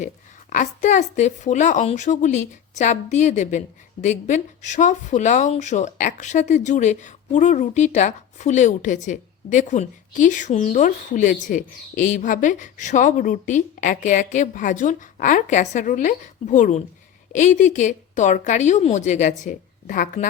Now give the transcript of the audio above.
আস্তে আস্তে ফোলা অংশগুলি চাপ দিয়ে দেবেন, দেখবেন সব ফোলা অংশ একসাথে জুড়ে পুরো রুটিটা ফুলে উঠেছে। দেখুন কি সুন্দর ফুলেছে। এইভাবে সব রুটি একে একে ভাজুন আর ক্যাসারোলে ভরুন। এইদিকে তরকারিও মজে গেছে। ঢাকনা।